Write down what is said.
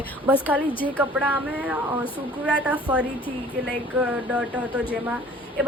બસ ખાલી જે કપડાં અમે સૂકવ્યા હતા ફરીથી કે લાઈક ડર્ટ હતો જેમાં એ.